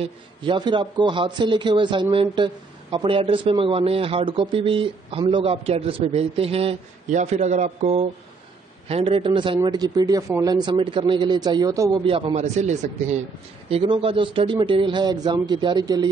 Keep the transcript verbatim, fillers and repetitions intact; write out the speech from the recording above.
या फिर आपको हाथ से लिखे हुए असाइनमेंट अपने एड्रेस पे मंगवाने हैं, हार्ड कॉपी भी हम लोग आपके एड्रेस पे भेजते हैं। या फिर अगर आपको hand written assignment की P D F online submit करने के लिए चाहिए हो तो वो भी आप हमारे से ले सकते हैं। इग्नू का जो स्टडी मटेरियल है एग्जाम की तैयारी के लिए।